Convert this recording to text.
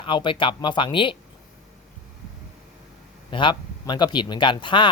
เอาไปกลับมาฝั่งนี้ นะครับ มันก็ผิดเหมือนกันถ้า